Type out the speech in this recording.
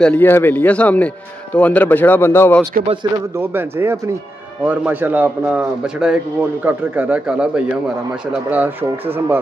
ये हवेली है सामने, तो अंदर बछड़ा बंधा हुआ, उसके बाद सिर्फ दो भैंसें हैं अपनी और माशाल्लाह अपना बछड़ा एक वो लुक आफ्टर कर रहा है काला भैया हमारा, माशाल्लाह बड़ा शौक से संभाल।